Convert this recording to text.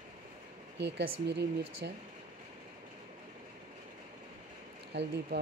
ये कश्मीरी मिर्च है, हल्दी पाउडर।